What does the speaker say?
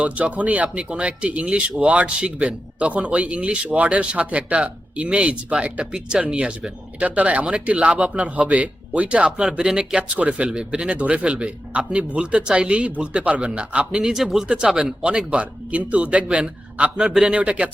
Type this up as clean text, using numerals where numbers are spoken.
যখনই আপনি কোনো একটি ইংলিশ ওয়ার্ড শিখবেন, তখন ওই ইংলিশ ওয়ার্ডের সাথে একটা ইমেজ বা একটা পিকচার নিয়ে আসবেন। এটার দ্বারা এমন একটি লাভ আপনার হবে, ওইটা আপনার ব্রেনে ক্যাচ করে ফেলবে, ব্রেনে ধরে ফেলবে। আপনি ভুলতে চাইলেই ভুলতে পারবেন না। আপনি নিজে ভুলতে চাবেন অনেকবার, কিন্তু দেখবেন আপনার ব্রেনে ওইটা ক্যাচ।